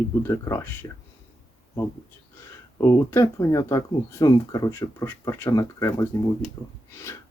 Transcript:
Буде краще, мабуть. Утеплення так, ну, все, коротше, про парчан окремо зніму відео.